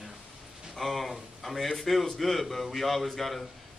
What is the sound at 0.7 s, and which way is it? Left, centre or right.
A man's voice, centre.